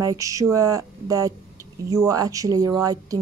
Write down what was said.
Make sure that you are actually writing.